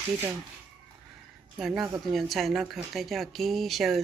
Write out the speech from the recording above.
Kib rau. Los noj kuv tus nyuam ntxhais no khaws qe coj kib xyaw.